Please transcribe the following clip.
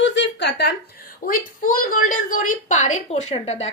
Exclusive katan with full golden জরি। পাড়ের পোর্শনটা দেখো।